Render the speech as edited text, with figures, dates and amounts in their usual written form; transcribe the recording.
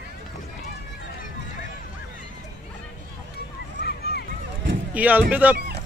ای البیدا.